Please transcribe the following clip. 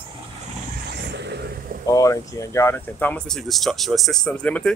All in Cane Garden, St. Thomas. This is the Structural Systems Limited.